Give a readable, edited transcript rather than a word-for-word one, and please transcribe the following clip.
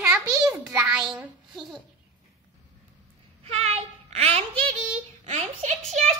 Hobby is drawing. Hi, I am Jerry. I am 6 years